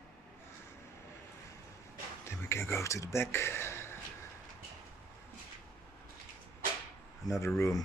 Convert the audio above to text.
Then we can go to the back. Another room.